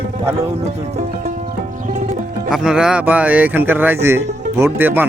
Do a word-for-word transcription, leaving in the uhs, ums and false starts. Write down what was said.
ভালো উন্নত হইতো। আপনারা বা এখানকার রাজ্যে ভোট দিয়ে বান।